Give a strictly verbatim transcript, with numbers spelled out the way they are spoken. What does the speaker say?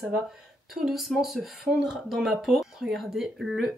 Ça va tout doucement se fondre dans ma peau. Regardez le